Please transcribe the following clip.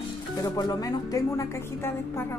Pero por lo menos tengo una cajita de espárragos.